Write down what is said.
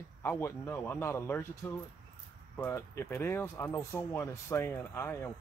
I wouldn't know. I'm not allergic to it. But if it is, I know someone is saying I am